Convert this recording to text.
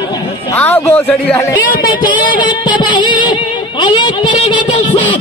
आओ भोसड़ी वाले। ये मचाएगा तबाही और ये करेगा जलसा।